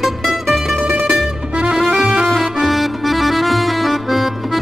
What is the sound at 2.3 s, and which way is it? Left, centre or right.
Accordion, centre.